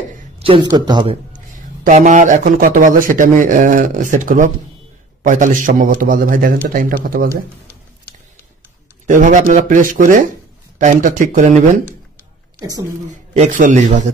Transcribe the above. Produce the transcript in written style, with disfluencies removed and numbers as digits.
Change করতে হবে। তো আমার এখন কত বাজে সেটা আমি সেট করবো, 45 সম্ভবত বাজে। ভাই দেখেন তো টাইমটা কত বাজে। তো এভাবে আপনারা প্রেস করে টাইমটা ঠিক করে নেবেন। 41 বাজে।